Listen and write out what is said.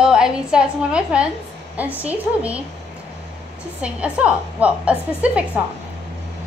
So I reached out to one of my friends, and she told me to sing a song. Well, a specific song.